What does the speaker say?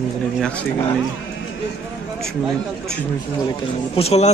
Ham yaxshi ekan. 3 million 300 ming so'm bo'lar ekan. Qo'chqorlar.